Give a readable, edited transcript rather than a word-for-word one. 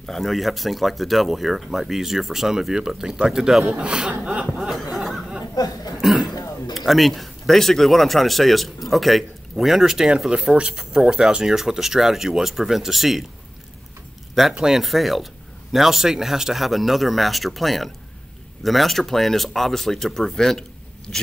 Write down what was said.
I know you have to think like the devil here. It might be easier for some of you, but think like the devil. I mean, basically what I'm trying to say is, okay, we understand for the first 4,000 years what the strategy was, prevent the seed. That plan failed. Now Satan has to have another master plan. The master plan is obviously to prevent